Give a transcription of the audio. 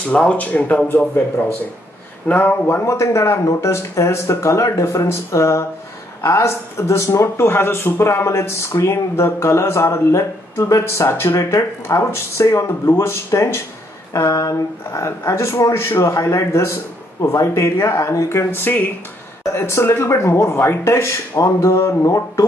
Slouch in terms of web browsing. Now, one more thing that I've noticed is the color difference. As this Note 2 has a Super AMOLED screen, the colors are a little bit saturated. I would say on the bluish tinge, and I just want to highlight this white area, and you can see it's a little bit more whitish on the Note 2.